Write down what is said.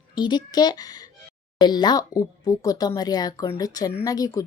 ಇದಕ್ಕೆ ಎಲ್ಲ ಉಪ್ಪು, ಕೊತ್ತಂಬರಿ ಹಾಕ್ಕೊಂಡು ಚೆನ್ನಾಗಿ.